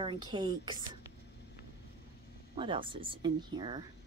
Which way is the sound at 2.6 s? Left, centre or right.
Right.